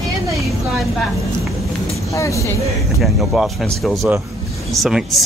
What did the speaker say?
Where is she? Again, your bartering skills are something.